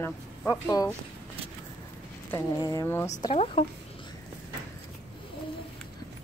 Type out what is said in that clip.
Oh, oh. Tenemos trabajo.